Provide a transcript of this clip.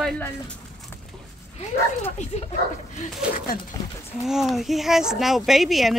Oh, he has now baby.